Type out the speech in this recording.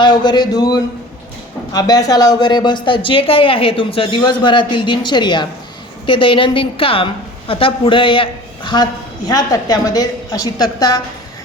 वगैरे धुवून अभ्यासाला वगैरे बसतात. जे काही आहे तुमचं दिवसभरातील दिनचर्या, ते दैनंदिन काम आता पुढं ह्या तक्त्यामध्ये अशी तक्ता.